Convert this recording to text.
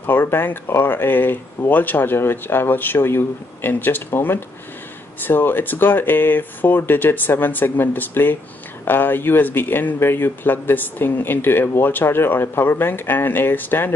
Power bank or a wall charger, which I will show you in just a moment. So it's got a 4-digit 7-segment display, USB in where you plug this thing into a wall charger or a power bank, and a standard.